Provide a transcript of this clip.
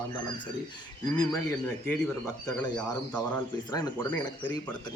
இருந்தாலும் சரி, இனிமேல் என்னை தேடி வர பக்தர்களை யாரும் தவறால் பேசுகிறேன் எனக்கு உடனே எனக்கு தெரியப்படுத்துங்க.